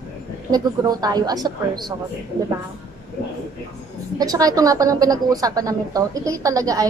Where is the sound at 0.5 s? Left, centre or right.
Centre.